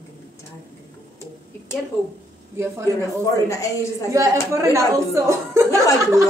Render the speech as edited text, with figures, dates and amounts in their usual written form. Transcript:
I'm gonna be done. I'm gonna go home. You get home. You're a foreigner. You're a foreigner, and you're just like, you're a foreigner also. Where do I belong?